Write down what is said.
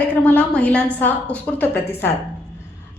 कार्यक्रमाला महिलांचा उत्स्फूर्त प्रतिसाद.